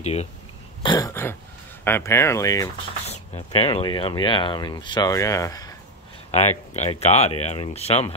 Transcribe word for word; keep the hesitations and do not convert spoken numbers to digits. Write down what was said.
Do. Apparently, apparently, um, yeah, I mean, so yeah, I, I got it. I mean, somehow.